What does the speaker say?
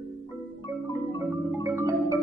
(no speech)